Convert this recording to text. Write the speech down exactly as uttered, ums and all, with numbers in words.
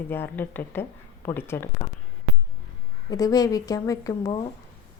ജാറിലിട്ടിട്ട് പൊടിച്ചെടുക്കാം. ഇത് വേവിക്കാൻ വെക്കുമ്പോൾ.